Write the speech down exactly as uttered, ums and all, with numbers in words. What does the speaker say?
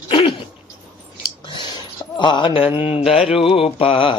ఆనందరూప.